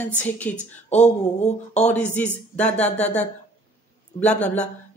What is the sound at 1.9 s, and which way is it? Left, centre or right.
Speech, centre.